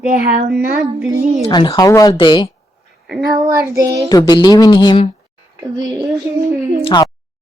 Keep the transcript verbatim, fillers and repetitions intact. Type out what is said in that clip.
They have not believed. And how are they And how are they to believe in him to believe in him?